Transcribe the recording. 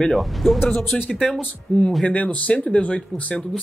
Melhor. E outras opções que temos, rendendo 118% do